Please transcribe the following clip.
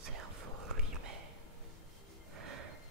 Cerveau lui-même.